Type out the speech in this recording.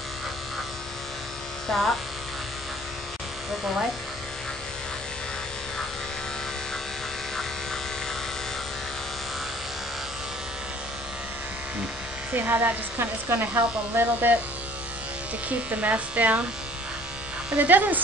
Stop. Good boy. See how that just kind of is going to help a little bit to keep the mess down. But it doesn't.